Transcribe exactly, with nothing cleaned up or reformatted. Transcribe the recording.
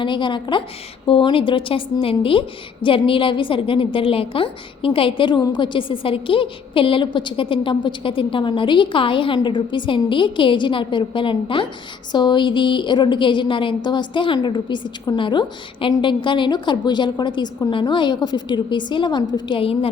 కానీ అక్కడ ఓ నిద్ర వచ్చేస్తుందండి. జర్నీలు అవి సరిగ్గా నిద్ర లేక. ఇంకైతే రూమ్కి వచ్చేసేసరికి పిల్లలు పుచ్చకాయ తింటాం పుచ్చకాయ తింటామన్నారు. ఈ కాయ హండ్రెడ్ రూపీస్ అండి, కేజీ నలభై రూపాయలు అంట. సో ఇది రెండు కేజీన్నర ఎంతో వస్తే హండ్రెడ్ రూపీస్ ఇచ్చుకున్నారు. అండ్ ఇంకా నేను కర్బూజాలు కూడా తీసుకున్నాను, అవి ఒక ఫిఫ్టీ రూపీస్, ఇలా వన్ ఫిఫ్టీ అయ్యింది.